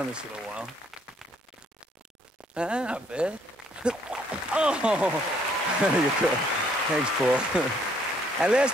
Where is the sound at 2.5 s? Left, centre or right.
Right.